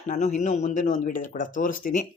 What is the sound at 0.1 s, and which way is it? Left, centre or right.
Speech, left.